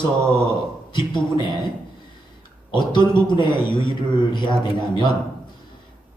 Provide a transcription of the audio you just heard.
뒷부분에 어떤 부분에 유의를 해야 되냐면,